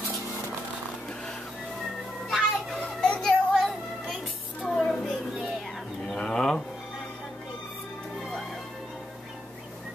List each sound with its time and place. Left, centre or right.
2.2 s children playing: centre
3.1 s music: centre
6.0 s pigeon: centre